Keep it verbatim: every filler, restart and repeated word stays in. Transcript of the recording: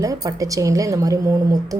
பட்டு செயினில் இந்த மாதிரி மூணு முத்து.